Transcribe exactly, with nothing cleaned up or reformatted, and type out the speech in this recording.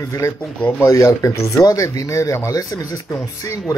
Zilei punct com, iar pentru ziua de vineri am ales să mizez pe un singur.